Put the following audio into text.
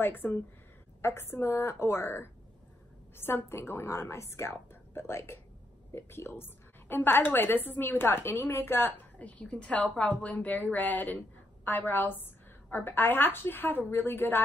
Like some eczema or something going on in my scalp, but like it peels. And by the way, this is me without any makeup. You can tell probably I'm very red and eyebrows are, I actually have a really good